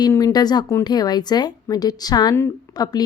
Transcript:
3 मिनटं झाकून ठेवायचं आहे, म्हणजे छान आपली.